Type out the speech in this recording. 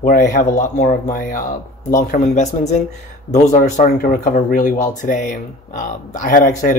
where I have a lot more of my long-term investments in, those are starting to recover really well today. And I had actually had